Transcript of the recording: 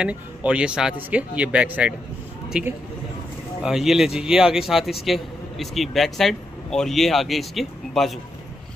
और ये साथ इसके ये बैक साइड है, ठीक है। ये लीजिए, ये आगे साथ इसके इसकी बैक साइड और ये आगे इसके बाजू।